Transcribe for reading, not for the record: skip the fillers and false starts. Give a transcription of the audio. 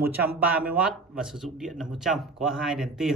130W và sử dụng điện là 100, có hai đèn tia.